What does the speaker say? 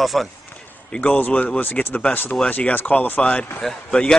Lot of fun. Your goals was to get to the best of the West. You guys qualified. Yeah. But you guys.